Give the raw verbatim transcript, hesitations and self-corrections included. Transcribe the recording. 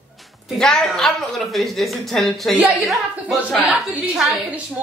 Guys, I'm not gonna finish this in ten, twenty. Yeah, you don't have to finish. You have to finish You try and it. finish more.